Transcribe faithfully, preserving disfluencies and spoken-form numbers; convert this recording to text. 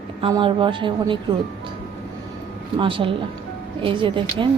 আমার বাসায় অনেক রোদ মাশাল্লাহ। এই যে দেখেন।